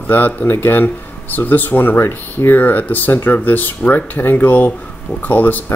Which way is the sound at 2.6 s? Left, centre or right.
Left.